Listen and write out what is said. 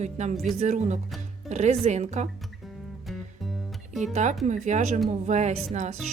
Нам візерунок резинка. І так ми в'яжемо весь наш.